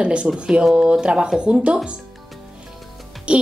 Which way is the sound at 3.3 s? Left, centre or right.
Right.